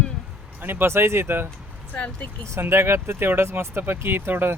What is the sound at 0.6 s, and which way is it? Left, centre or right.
Speech, right.